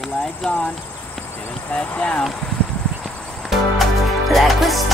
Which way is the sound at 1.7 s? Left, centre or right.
Left.